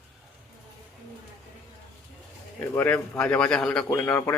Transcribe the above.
এবারে ভাজা ভাজা হালকা করে নেওয়ার পরে।